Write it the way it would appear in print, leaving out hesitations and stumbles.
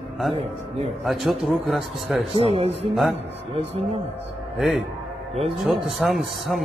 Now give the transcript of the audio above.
А? Нет, нет. А что ты руки распускаешь сам? Что, я извиняюсь, я извиняюсь. Эй, Я извиняюсь. Что ты сам.